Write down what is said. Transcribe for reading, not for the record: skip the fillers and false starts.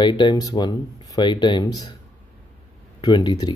5 times 1, 5 times 23.